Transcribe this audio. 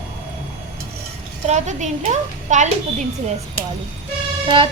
తర్వాత దీంట్లో తాలింపు దినుసులు వేసుకోవాలి. తర్వాత.